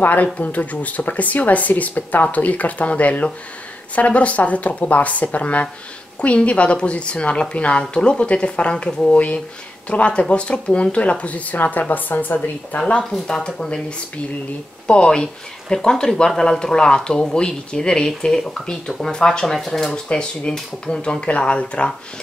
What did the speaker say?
Il punto giusto, perché se io avessi rispettato il cartamodello sarebbero state troppo basse per me, quindi vado a posizionarla più in alto. Lo potete fare anche voi, trovate il vostro punto e la posizionate abbastanza dritta, la puntate con degli spilli. Poi per quanto riguarda l'altro lato, voi vi chiederete, ho capito, come faccio a mettere nello stesso identico punto anche l'altra?